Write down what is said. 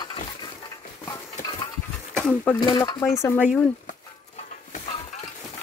Ang paglalakbay sa Mayon.